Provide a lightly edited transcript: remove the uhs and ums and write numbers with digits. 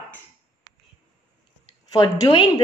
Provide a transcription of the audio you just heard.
For doing